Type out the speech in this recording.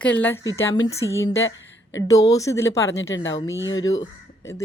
ഉള്ള വിറ്റാമിൻ സിന്റെ ഡോസ് ഇതിൽ പറഞ്ഞിട്ടുണ്ടാവും. ഈ ഒരു.